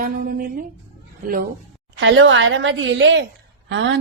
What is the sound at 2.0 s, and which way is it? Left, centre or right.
Speech, right.